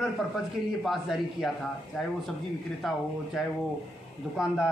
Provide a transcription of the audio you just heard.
Purpose के लिए पास जारी किया था, चाहे वो सब्जी विक्रेता हो, चाहे वो दुकानदार।